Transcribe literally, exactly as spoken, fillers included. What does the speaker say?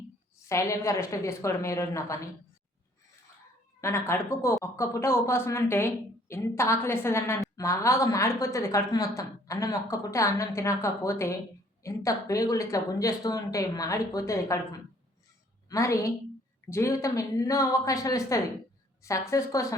సైలెంట్గా రెస్ట్ తీసుకోవడం ఈరోజు నా పని. మన కడుపుకు ఒక్క పూట ఉపవాసం ఉంటే ఎంత ఆకలిస్తుందన్న బాగా మాడిపోతుంది కడుపు మొత్తం. అన్నం ఒక్క పూట అన్నం తినకపోతే ఎంత పేగులు ఇట్లా గుంజేస్తూ ఉంటే మాడిపోతుంది కడుపు. మరి జీవితం ఎన్నో అవకాశాలు ఇస్తుంది సక్సెస్ కోసం.